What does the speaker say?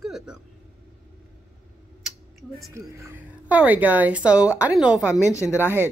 Good though. It looks good. All right, guys. So I didn't know if I mentioned that I had